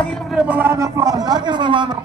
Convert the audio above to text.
Give them a round of applause. Y'all give them a round of